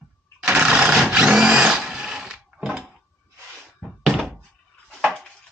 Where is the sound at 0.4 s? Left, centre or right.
Centre.